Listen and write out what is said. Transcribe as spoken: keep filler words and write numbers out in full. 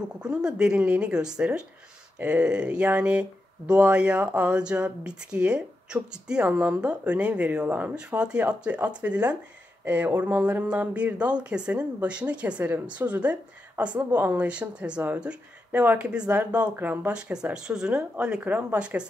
Hukukunun da derinliğini gösterir. Ee, yani doğaya, ağaca, bitkiye çok ciddi anlamda önem veriyorlarmış. Fatih'e atfedilen e, ormanlarımdan bir dal kesenin başını keserim sözü de aslında bu anlayışın tezahürüdür. Ne var ki bizler dal kıran baş keser sözünü Ali kıran baş keser.